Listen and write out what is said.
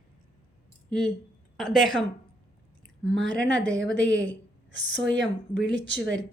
അദ്ദേഹം മരണദേവതയെ സ്വയം വിളിച്ചു വരുത്തി.